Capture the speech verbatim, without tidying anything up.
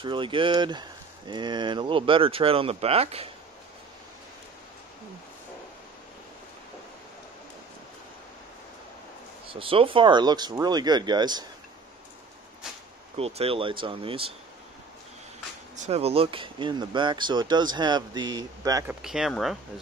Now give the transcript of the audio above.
Really good, and a little better tread on the back. So, so far it looks really good, guys. Cool tail lights on these. Let's have a look in the back. So it does have the backup camera as